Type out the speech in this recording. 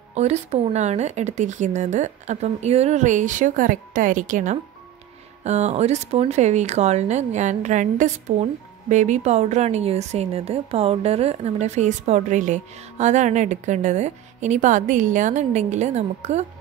ഒരു സ്പൂണാണ് എടുത്തിരിക്കുന്നത്. അപ്പം ഈ ഒരു റേഷ്യോ കറക്റ്റായിരിക്കണം. ഒരു സ്പൂൺ ഫെവിക്കോളിന് ഞാൻ 2 സ്പൂൺ ബേബി പൗഡറാണ് യൂസ് ചെയ്യുന്നത്. പൗഡർ നമ്മുടെ ഫേസ് പൗഡറില്ലേ, അതാണ് എടുക്കേണ്ടത്. ഇനിയിപ്പോൾ അതില്ലാന്നുണ്ടെങ്കിൽ നമുക്ക്